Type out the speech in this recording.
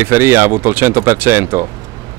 Periferia ha avuto il 100%.